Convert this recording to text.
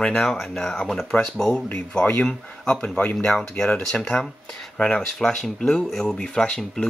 Right now, and I'm gonna press both the volume up and volume down together at the same time. Right now it's flashing blue. It will be flashing blue.